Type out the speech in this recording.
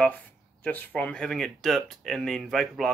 Just from having it dipped and then VaporBlast